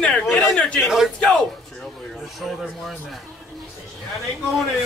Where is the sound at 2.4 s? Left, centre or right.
Centre.